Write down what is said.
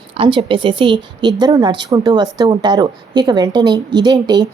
అని చెప్పేసేసి ఇద్దరు నడుచుకుంటూ వస్తూ ఉంటారు. ఇక వెంటనే ఇదేంటి?